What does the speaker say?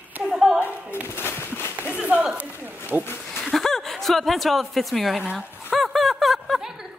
I like these. This is all that fits me. Oh. Sweatpants are all that fits me right now.